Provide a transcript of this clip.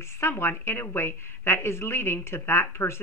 Someone in a way that is leading to that person's